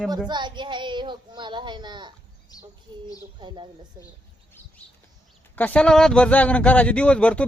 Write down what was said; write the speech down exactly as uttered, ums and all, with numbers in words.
नेमकं? जागी आहे हो, मला आहे ना ओखी दुखायला लागलं सगळं. कशाला रातभर जागरण करायचे? दिवसभर तू.